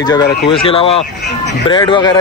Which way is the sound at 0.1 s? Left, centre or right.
Centre.